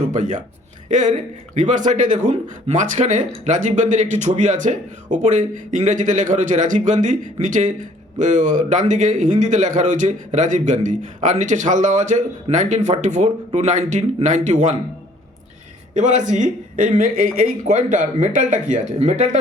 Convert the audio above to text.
রুপাইয়া। এর রিভার সাইডে দেখুন, মাঝখানে রাজীব গান্ধীর একটি ছবি আছে, ওপরে ইংরেজিতে লেখা রয়েছে রাজীব গান্ধী, নিচে ডান দিকে হিন্দিতে লেখা রয়েছে রাজীব গান্ধী, আর নিচে সাল দেওয়া আছে 1944 to 1991। এবার আসি এই কয়েনটার মেটালটা কী আছে। মেটালটা।